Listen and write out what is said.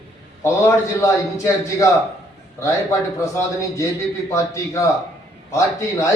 పల్నాడు జిల్లా ఇన్ఛార్జిగా రాయపాటి ప్రసాద్ని జేపీపీ పార్టీగా పార్టీ.